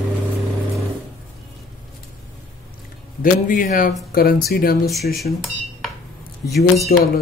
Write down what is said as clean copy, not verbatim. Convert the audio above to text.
Then we have currency demonstration, US dollar.